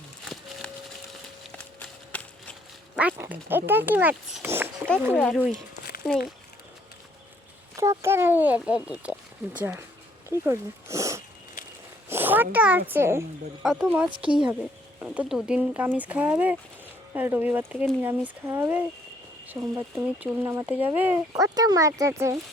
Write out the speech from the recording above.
এটা কি মাছ? এটা কি মাছ? রুই। নেই, সব কেন দিকে? যা, কি করবে? কত আছে? অত মাছ কি হবে? তো দুদিন আমিষ খাওয়াবে, আর রবিবার থেকে নিরামিষ খাওয়াবে, সোমবার তুমি চুল নামাতে যাবে। কত মাছ আছে?